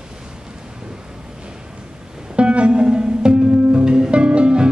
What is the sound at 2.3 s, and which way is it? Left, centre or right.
Music, right.